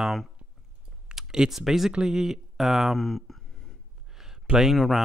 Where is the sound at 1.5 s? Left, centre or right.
Centre.